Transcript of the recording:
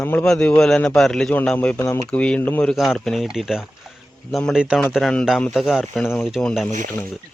നമ്മൾ പതിവ് പോലെ തന്നെ പരല് ചൂണ്ടാൻ പോയപ്പോൾ നമുക്ക് വീണ്ടും ഒരു കാർപ്പിനെ കിട്ടിയിട്ടാ. നമ്മുടെ ഈ തവണത്തെ രണ്ടാമത്തെ കാർപ്പിയാണ് നമുക്ക് ചൂണ്ടാൻ കിട്ടണത്.